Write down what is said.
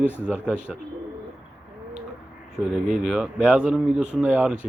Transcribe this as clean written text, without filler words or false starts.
Bilirsiniz arkadaşlar. Şöyle geliyor. Beyazların videosunu da yarın çekeceğim.